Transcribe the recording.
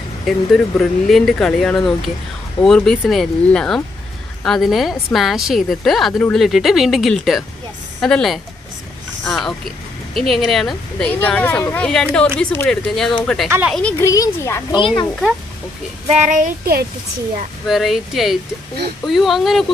എന്തൊരു ബ്രില്യന്റ് കളിയാണ് നോക്കി. ഓർബീസിനെ എല്ലാം അതിനെ സ്മാഷ് ചെയ്തിട്ട് അതിനുള്ളിലിട്ടിട്ട് വീണ്ടും ഗിൽട്ട്, അതല്ലേ? ആ ഓക്കെ. ഇനി എങ്ങനെയാണ്? ഇതാണ് സംഭവം. ഇനി രണ്ട് ഓർബീസും കൂടി എടുക്കുക, ഞാൻ നോക്കട്ടെ. അല്ല, ഇനി ഗ്രീൻ ചെയ്യാം. ഗ്രീൻ നമുക്ക് വെറൈറ്റി ആയിട്ട് ചെയ്യാം. വെറൈറ്റി ആയിട്ട്. അയ്യോ, അങ്ങനെ.